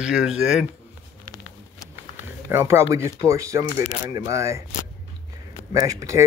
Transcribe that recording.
Jus in. And I'll probably just pour some of it onto my mashed potatoes.